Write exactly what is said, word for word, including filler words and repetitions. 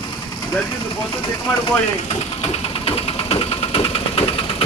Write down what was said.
జరిగింది పొద్దు దిక్కమడిపోయి.